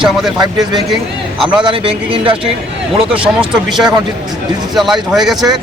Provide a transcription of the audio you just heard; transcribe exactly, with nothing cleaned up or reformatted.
আমাদের five days banking. আমরা জানি ব্যাংকিং ইন্ডাস্ট্রির মূলত সমস্ত বিষয় এখন ডিজিটালাইজড হয়ে গেছে।